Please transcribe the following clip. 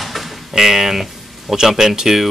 And we'll jump into